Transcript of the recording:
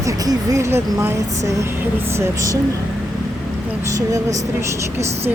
Такий вигляд має цей ресепшн. Так що я вас трішечки з цим.